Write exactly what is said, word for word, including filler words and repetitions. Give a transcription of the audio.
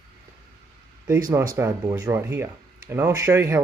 These nice bad boys right here. And I'll show you how